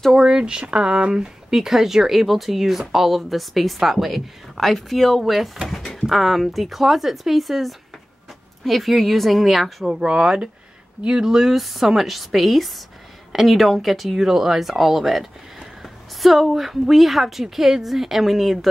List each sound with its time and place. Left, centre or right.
0.1 s speech: centre
1.1 s a woman's voice: centre
5.7 s a sound: centre
6.0 s a woman's voice: centre
9.8 s a woman's voice: right; by 18.7 s centre